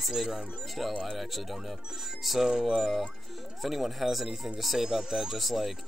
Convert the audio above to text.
Later on, you know, I actually don't know. So, if anyone has anything to say about that, just like